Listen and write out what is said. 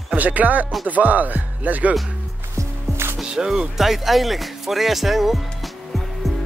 En we zijn klaar om te varen. Let's go. Zo, tijd eindelijk voor de eerste hengel.